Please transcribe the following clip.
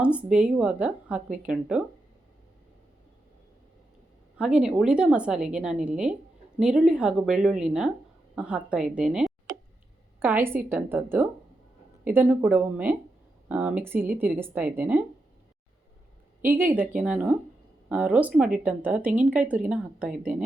France ಬೇಯುವಾಗ ಹಾಕಲಿಕ್ಕುಂಟು. ಹಾಗೆಯೇ ಉಳಿದ ಮಸಾಲೆಗೆ ನಾನಿಲ್ಲಿ ನೀರುಳ್ಳಿ ಹಾಗೂ ಬೆಳ್ಳುಳ್ಳಿನ ಹಾಕ್ತಾ ಇದ್ದೇನೆ. ಕಾಯಿಸಿಟ್ಟಂಥದ್ದು ಇದನ್ನು ಕೂಡ ಒಮ್ಮೆ ಮಿಕ್ಸಿಲಿ ತಿರುಗಿಸ್ತಾ ಇದ್ದೇನೆ. ಈಗ ಇದಕ್ಕೆ ನಾನು ರೋಸ್ಟ್ ಮಾಡಿಟ್ಟಂಥ ತೆಂಗಿನಕಾಯಿ ತುರಿನ ಹಾಕ್ತಾ ಇದ್ದೇನೆ.